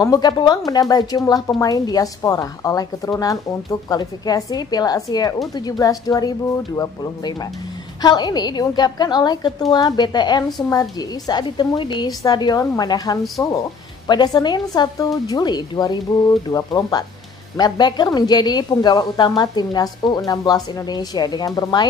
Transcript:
Membuka peluang menambah jumlah pemain diaspora oleh keturunan untuk kualifikasi Piala Asia U17 2025. Hal ini diungkapkan oleh Ketua BTN Sumardji saat ditemui di Stadion Manahan Solo pada Senin 1 Juli 2024. Matt Baker menjadi punggawa utama Timnas U16 Indonesia dengan bermain